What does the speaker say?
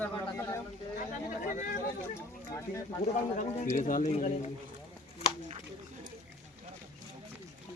Serious आले.